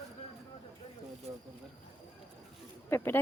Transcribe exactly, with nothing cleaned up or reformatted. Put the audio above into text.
পেঁপেটা।